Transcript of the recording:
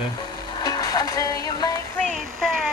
Until you make me.